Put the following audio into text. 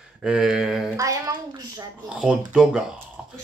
A ja mam grzebień. Hot doga.